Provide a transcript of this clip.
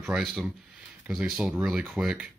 Priced them because they sold really quick.